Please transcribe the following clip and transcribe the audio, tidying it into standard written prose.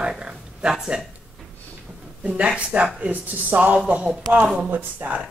Diagram. That's it. The next step is to solve the whole problem with statics.